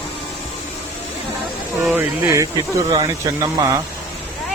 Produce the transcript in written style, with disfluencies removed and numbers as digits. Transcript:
So ಇಲ್ಲಿ ಕಿತ್ತೂರು ರಾಣಿ ಚೆನ್ನಮ್ಮ.